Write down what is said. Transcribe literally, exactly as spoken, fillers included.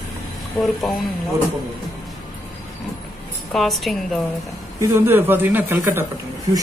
ஒரு பவுனுங்களா? ஒரு பவுன். காஸ்டிங் தான். இது வந்து பார்த்தீங்கன்னா கல்கட்டா பேட்டர்ன்.